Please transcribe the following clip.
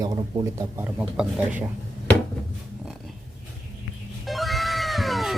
Ako ng pulita para magpantay siya. Ayan. Ayan siya.